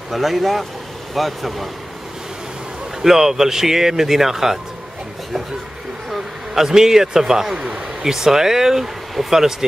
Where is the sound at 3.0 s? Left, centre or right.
Centre.